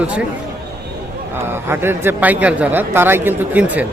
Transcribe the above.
চলছে। হাটের যে পাইকার যারা তারাই কিন্তু কিনছেন।